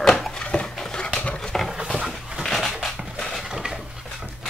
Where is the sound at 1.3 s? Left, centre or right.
Centre.